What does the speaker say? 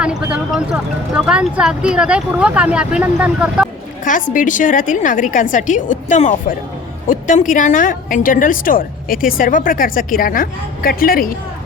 आणि दगडूभाऊंचं दोघांचं अगदी हृदयपूर्वक आम्ही अभिनंदन करतो. खास बीड शहरातील नागरिकांसाठी उत्तम ऑफर. उत्तम किराणा and general store येथे सर्व प्रकारचा किराणा, कटलरी.